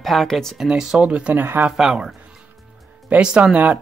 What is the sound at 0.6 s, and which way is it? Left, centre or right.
Speech, centre.